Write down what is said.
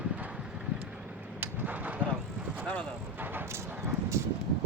দাঁড়াও দাঁড়াও দাঁড়াও।